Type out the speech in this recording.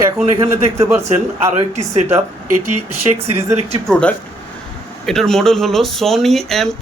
এখন এখানে দেখতে পাচ্ছেন আরও একটি সেট, এটি শেখ সিরিজের একটি প্রোডাক্ট। এটার মডেল হলো সনি এম।